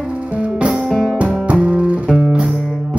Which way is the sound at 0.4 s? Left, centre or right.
Right.